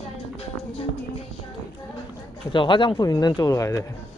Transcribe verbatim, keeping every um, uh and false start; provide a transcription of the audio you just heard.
저 화장품 있는 쪽으로 가야 돼.